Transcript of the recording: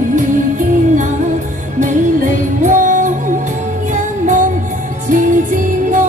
見那美麗往日夢，情至。